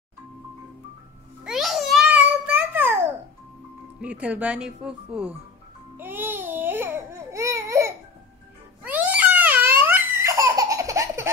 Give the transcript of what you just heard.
Little Bunny Fufu.